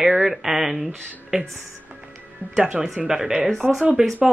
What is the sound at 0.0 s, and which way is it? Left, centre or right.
Speech, centre.